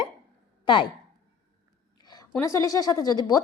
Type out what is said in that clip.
তাই। 39-এর সাথে যদি